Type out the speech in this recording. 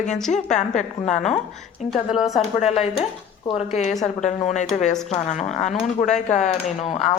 వెలిగించి ప్యాన్ పెట్టుకున్నాను. ఇంకా అందులో సరిపడేలా అయితే కూరకి సరిపడేలా నూనె అయితే వేసుకున్నాను. ఆ నూనె కూడా ఇక నేను.